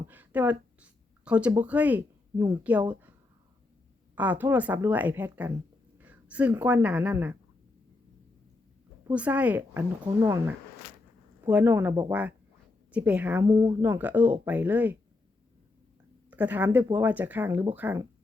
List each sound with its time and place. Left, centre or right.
0.1 s speech: centre
4.1 s speech: centre
9.0 s speech: centre
10.0 s speech: centre
13.4 s speech: centre
16.3 s speech: centre